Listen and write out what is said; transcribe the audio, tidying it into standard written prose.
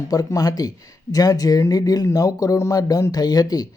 સંપર્કમાં હતી, જ્યાં ઝેરની ડીલ 9 કરોડમાં ડન થઈ હતી.